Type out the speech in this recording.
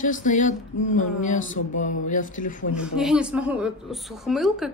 Честно, я, ну, не особо, я в телефоне была. Я не смогу с ухмылкой.